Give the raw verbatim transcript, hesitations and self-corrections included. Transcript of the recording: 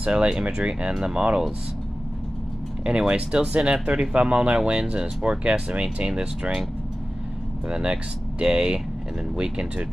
Satellite imagery and the models. Anyway, still sitting at thirty-five mile an hour winds, and is forecast to maintain this strength for the next day and then weaken to